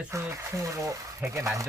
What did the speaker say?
층으로 되게 만들.